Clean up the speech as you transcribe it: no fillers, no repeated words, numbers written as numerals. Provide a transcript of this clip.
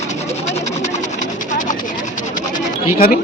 কি খাবি?